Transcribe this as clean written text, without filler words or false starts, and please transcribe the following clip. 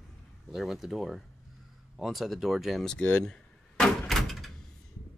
Well, there went the door. All inside the door jamb is good.